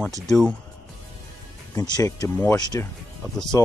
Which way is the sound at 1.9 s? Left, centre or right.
Centre.